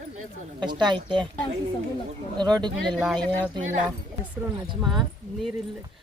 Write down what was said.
ಕಷ್ಟ ಐತೆ. ರೋಡುಗಳಿಲ್ಲ, ಯಾವುದೂ ಇಲ್ಲ. ಹೆಸರು ನಜ್ಮಾ. ನೀರಿಲ್ಲ.